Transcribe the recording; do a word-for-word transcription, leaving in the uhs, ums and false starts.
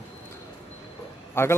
அகலம்.